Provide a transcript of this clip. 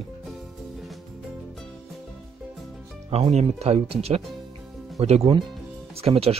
አሁን የምታዩት እንጨት ወደ ጎን እስከ መጨረሻው።